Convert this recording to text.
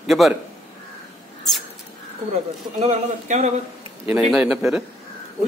இங்க பாரு. என்ன என்ன என்ன பேரு?